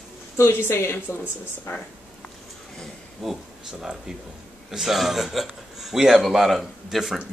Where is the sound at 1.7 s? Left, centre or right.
Left.